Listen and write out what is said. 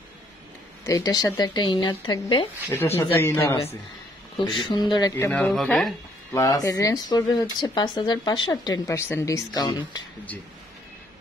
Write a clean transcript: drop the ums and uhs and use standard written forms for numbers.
তো এটার সাথে একটা ইনার থাকবে, এটার সাথে ইনার আছে। খুব সুন্দর একটা বোরখা। প্লাস রেঞ্জ পড়বে হচ্ছে 5500, 10% ডিসকাউন্ট। জি।